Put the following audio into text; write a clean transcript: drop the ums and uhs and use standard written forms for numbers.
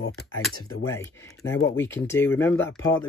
Up out of the way. Now what we can do, remember that part that